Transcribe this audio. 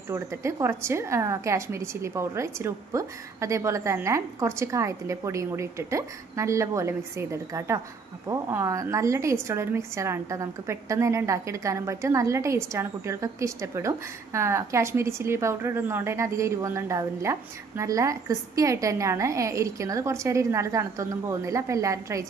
ഇട്ട് കൊടുത്തിട്ട് കുറച്ച് കാശ്മീരി ചില്ലി പൗഡർ, ഇച്ചിരി ഉപ്പ്, അതേപോലെ തന്നെ കുറച്ച് കായത്തിന്റെ പൊടിയും കൂടി ഇട്ടിട്ട് നല്ലപോലെ മിക്സ് ചെയ്തെടുക്കുക കേട്ടോ. അപ്പോൾ നല്ല ടേസ്റ്റുള്ളൊരു മിക്സ്ചറാണ് കേട്ടോ. നമുക്ക് പെട്ടെന്ന് തന്നെ ഉണ്ടാക്കിയെടുക്കാനും പറ്റും. നല്ല ടേസ്റ്റാണ്, കുട്ടികൾക്കൊക്കെ ഇഷ്ടപ്പെടും. കാശ്മീരി ചില്ലി പൗഡർ ഇടുന്നതുകൊണ്ട് തന്നെ അധികം എരിവൊന്നും ഉണ്ടാവില്ല. നല്ല ക്രിസ്പി ആയിട്ട് തന്നെയാണ് ഇരിക്കുന്നത്. കുറച്ച് നേരം ഇരുന്നാൽ തണുത്തൊന്നും പോകുന്നില്ല. അപ്പോൾ എല്ലാവരും ട്രൈ.